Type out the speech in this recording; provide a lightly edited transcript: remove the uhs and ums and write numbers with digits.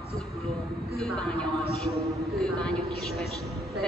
Zugló, Kőbánya alsó, Kőbánya Kispest.